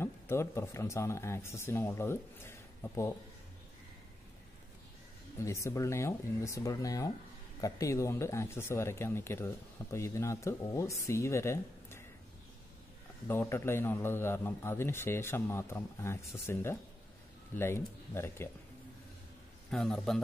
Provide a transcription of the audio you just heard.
Third preference ആണ് ആക്സസിനും ഉള്ളത്. അപ്പോൾ വിസിബിളിനെയോ ഇൻവിസിബിളിനെയോ കട്ട് ചെയ്തുകൊണ്ട് ആക്സസ് വരയ്ക്കാൻ നിൽക്കരുത്. അപ്പോൾ ഇതിനകത്ത് OC വരെ ഡോട്ടഡ് ലൈൻ ഉള്ളത് കാരണം അതിന് ശേഷം മാത്രം ആക്സസിന്റെ ലൈൻ വരയ്ക്കുക, അത് നിർബന്ധം.